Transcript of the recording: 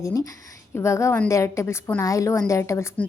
ಇದ್ದೀನಿ. ಇವಾಗ 1-2 table spoon oil, 1-2 table spoon.